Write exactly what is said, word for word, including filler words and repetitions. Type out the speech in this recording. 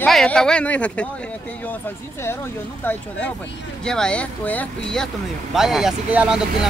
Vaya, está bueno, hijo. No, es que yo soy sincero, yo nunca he hecho de eso, pues. Lleva esto, esto y esto, me dijo. Vaya, y así que ya lo ando aquí en la